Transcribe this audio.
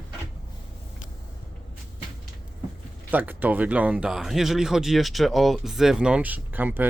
Tak to wygląda. Jeżeli chodzi jeszcze o zewnątrz kampera.